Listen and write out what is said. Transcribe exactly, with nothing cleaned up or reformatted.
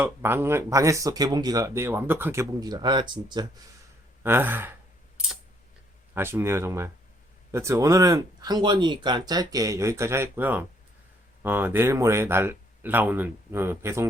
망, 망했어 개봉기가. 내 완벽한 개봉기가. 아, 진짜. 아, 아쉽네요 정말. 여튼 오늘은 한 권이니까 짧게 여기까지 하겠고요. 어, 내일 모레 날라오는 어, 배송.